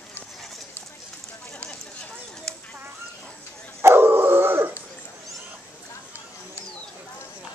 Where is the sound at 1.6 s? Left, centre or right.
Centre.